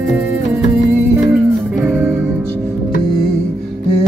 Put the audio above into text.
Each day.